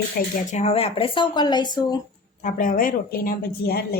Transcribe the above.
થઈ ગયા છે. હવે આપણે સર્વ કરી લઈશું. આપણે હવે રોટલીના ભજીયા લઈ.